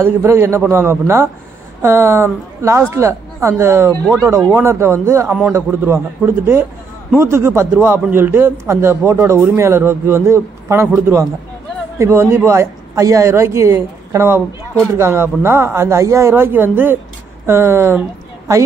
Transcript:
அதுக்கு பிறகு என்ன பண்ணுவாங்க அப்படின்னா, லாஸ்ட்டில் அந்த போட்டோட ஓனர்கிட்ட வந்து அமௌண்ட்டை கொடுத்துருவாங்க. கொடுத்துட்டு 100க்கு 10 ரூபா அப்படின்னு சொல்லிட்டு அந்த போட்டோட உரிமையாளருக்கு வந்து பணம் கொடுத்துருவாங்க. இப்போ 5000 ரூபாய்க்கு கனவா போட்டிருக்காங்க அப்படின்னா அந்த 5000 ரூபாய்க்கு வந்து.